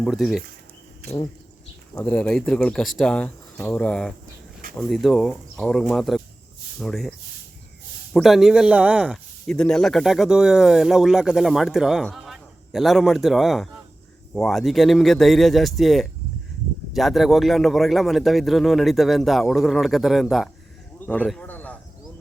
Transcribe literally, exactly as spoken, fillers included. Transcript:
ಬಿಡ್ತೀವಿ. ಆದರೆ ರೈತರುಗಳ ಕಷ್ಟ, ಅವರ ಒಂದು ಇದು ಅವ್ರಿಗೆ ಮಾತ್ರ. ನೋಡಿ ಪುಟ್ಟ, ನೀವೆಲ್ಲ ಇದನ್ನೆಲ್ಲ ಕಟ್ಟಾಕೋದು ಎಲ್ಲ ಹುಲ್ಲಾಕೋದೆಲ್ಲ ಮಾಡ್ತೀರೋ? ಎಲ್ಲರೂ ಮಾಡ್ತೀರೋ? ಓ, ಅದಕ್ಕೆ ನಿಮಗೆ ಧೈರ್ಯ ಜಾಸ್ತಿ. ಜಾತ್ರೆಗೆ ಹೋಗ್ಲಿಲ್ಲ ಅಂದ್ರೆ ಪರವಾಗಿಲ್ಲ, ಮನೆ ತಾವಿದ್ರೂ ನಡೀತವೆ ಅಂತ, ಹುಡುಗರು ನೋಡ್ಕೋತಾರೆ ಅಂತ. ನೋಡ್ರಿ.